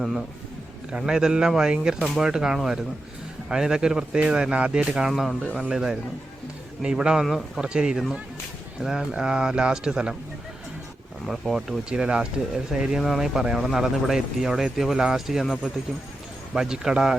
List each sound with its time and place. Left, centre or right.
0.0 s speech: centre
0.9 s speech: centre
5.1 s speech: centre
7.3 s speech: centre
7.6 s speech: centre
11.3 s speech: centre
11.9 s speech: centre
16.6 s speech: centre